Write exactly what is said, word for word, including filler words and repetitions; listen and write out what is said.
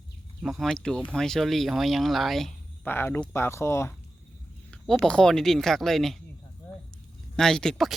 มักหอยจูบหอยโซลี่หอยหยังหลายปลาดุกปลาคอ โอ้ปลาคอนี่ดิ้นคักเลยนี่ น่าจะถึกปลา